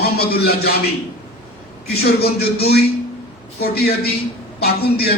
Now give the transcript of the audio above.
Mohammadullah Jami. Kishoreganj 2 Katiadi Pakundia.